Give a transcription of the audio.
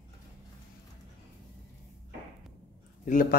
இதில்.